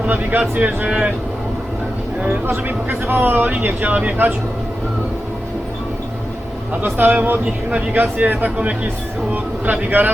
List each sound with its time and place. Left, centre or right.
0.0 s speech: right
2.5 s speech: right
6.8 s speech: right
7.2 s speech: right